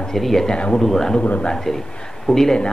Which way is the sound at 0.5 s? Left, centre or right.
Left.